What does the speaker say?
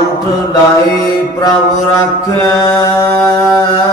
لائے پربھ راکھے۔